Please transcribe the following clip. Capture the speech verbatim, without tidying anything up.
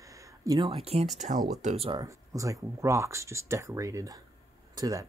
You know, I can't tell what those are. Looks like rocks just decorated to that.